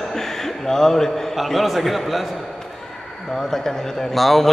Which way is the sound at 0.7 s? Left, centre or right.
Centre.